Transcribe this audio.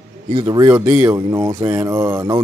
He was the real deal, you know what I'm saying? No.